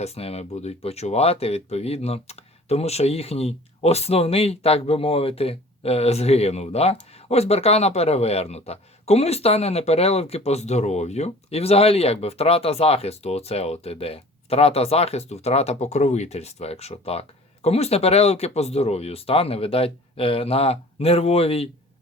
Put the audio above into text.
Ними будуть почувати, відповідно, тому що їхній основний, так би мовити, згинув. Да? Ось Беркана перевернута. Комусь стане непереливки по здоров'ю, і взагалі якби втрата захисту, оце от іде. Втрата захисту, втрата покровительства, якщо так. Комусь непереливки по здоров'ю стане, видать, на нервовій.